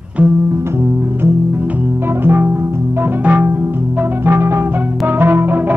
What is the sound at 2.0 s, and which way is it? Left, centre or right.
Music, right.